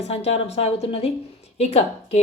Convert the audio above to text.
సంచారం సాగుతున్నది. ఇక.